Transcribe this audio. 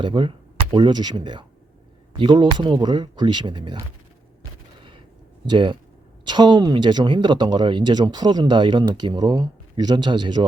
랩을 올려주시면 돼요. 이걸로 스노우볼을 굴리시면 됩니다. 이제 처음 이제 좀 힘들었던 거를 이제 좀 풀어준다 이런 느낌으로 유전자.